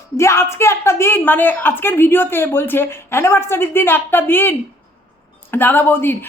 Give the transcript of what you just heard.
যে আজকে একটা দিন, মানে আজকের ভিডিওতে বলছে অ্যানিভার্সারির দিন একটা দিন দাদা বৌদির।